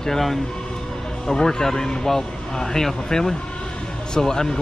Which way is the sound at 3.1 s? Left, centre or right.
Centre.